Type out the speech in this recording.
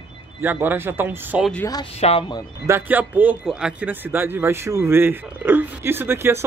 E agora já tá um sol de rachar, mano. Daqui a pouco, aqui na cidade vai chover. Isso daqui é São